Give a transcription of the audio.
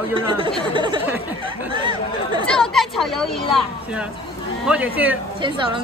这我该炒鱿鱼了。是啊，我就是牵手了。